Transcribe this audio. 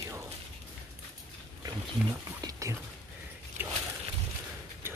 Lông chim nó đủ tiệt tiêu.